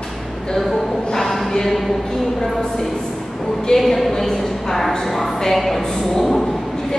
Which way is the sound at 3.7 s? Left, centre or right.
Centre.